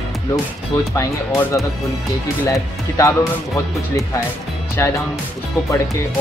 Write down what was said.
लोग सोच पाएंगे और ज़्यादा खुल के, क्योंकि लाइफ किताबों में बहुत कुछ लिखा है, शायद हम उसको पढ़ के।